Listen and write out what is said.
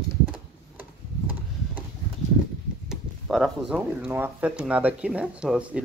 Parafusão, ele não afeta em nada aqui, né? Só ele